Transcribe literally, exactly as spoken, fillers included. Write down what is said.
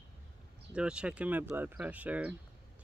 They were checking my blood pressure.